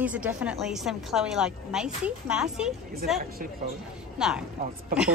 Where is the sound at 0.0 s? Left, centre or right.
Centre.